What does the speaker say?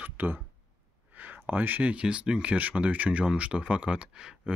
Tuttu. Ayşe Ekiz dünkü yarışmada üçüncü olmuştu fakat.